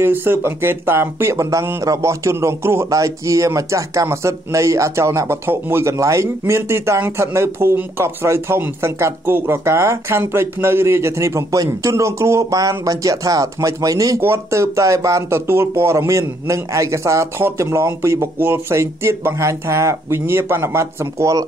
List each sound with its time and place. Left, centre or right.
0.0 s speech: right
14.2 s speech: right